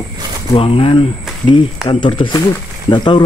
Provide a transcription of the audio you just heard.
Ruangan di kantor tersebut. Nggak tahu.